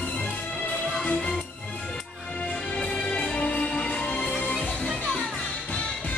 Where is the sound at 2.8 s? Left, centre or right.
Left.